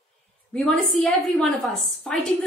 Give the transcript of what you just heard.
We want to see every one of us fighting the